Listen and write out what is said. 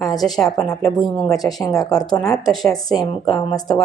जशा आपण आपल्या भुईमुंगाच्या शेंगा करतो ना तशाच सेम मस्त.